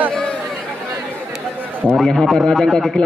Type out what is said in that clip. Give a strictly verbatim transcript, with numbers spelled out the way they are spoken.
और यहाँ पर राजंका के खिलाफ।